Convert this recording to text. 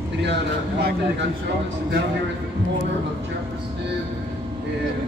They got donuts down here at the corner of Jefferson and.